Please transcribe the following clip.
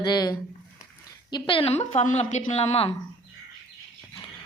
இப்போ இதை நம்ம ஃபார்முலா அப்ளை பண்ணலாமா?